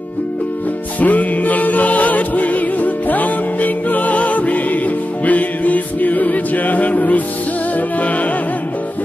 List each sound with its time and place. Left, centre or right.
1.0 s music: left